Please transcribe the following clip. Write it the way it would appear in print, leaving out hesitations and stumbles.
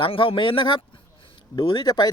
ลังเข้าเมนนะครับ ดูที่จะไป